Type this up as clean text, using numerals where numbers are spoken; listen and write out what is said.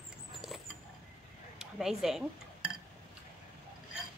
Amazing.